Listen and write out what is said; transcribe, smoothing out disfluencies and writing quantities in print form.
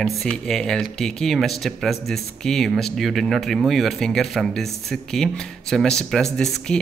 CALT key. You must press this key. You did not remove your finger from this key, so you must press this key.